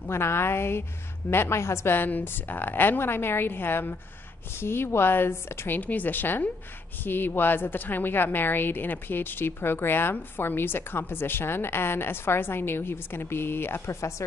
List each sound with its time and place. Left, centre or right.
0.0 s a woman's voice: left
2.0 s a woman's voice: left